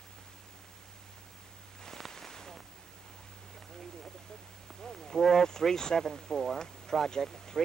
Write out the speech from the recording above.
Pool 374, Project